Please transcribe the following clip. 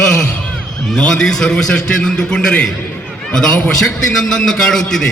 ನಾನೇ ಸರ್ವಶ್ರೇಷ್ಠನೆಂದುಕೊಂಡರೆ ಅದಾವ ಶಕ್ತಿ ನನ್ನನ್ನು ಕಾಡುತ್ತಿದೆ.